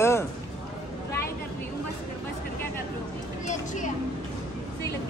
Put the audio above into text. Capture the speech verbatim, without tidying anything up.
Try कर रही हूँ, बस कर बस कर, क्या कर रहे हो? ये अच्छी है, सही लगती।